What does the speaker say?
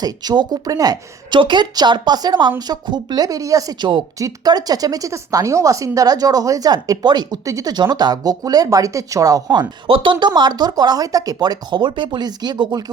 চোখ উপড়ে নেয়। চোখের চারপাশের মাংস খুবলে বেরিয়ে আসে চোখ। চিৎকার চেঁচামেচিতে স্থানীয় বাসিন্দারা জড়ো হয়ে যান। এরপরই উত্তেজিত জনতা গোকুলের বাড়িতে চড়াও হন। অত্যন্ত মারধর করা হয় তাকে। পরে খবর পেয়ে পুলিশ গিয়ে গোকুলকে।